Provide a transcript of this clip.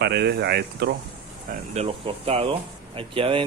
Paredes de adentro, de los costados. Aquí adentro.